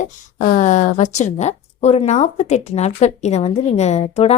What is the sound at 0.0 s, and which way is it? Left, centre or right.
Speech, left.